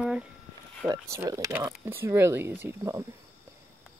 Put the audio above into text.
Hard, but it's really not. It's really easy to pump.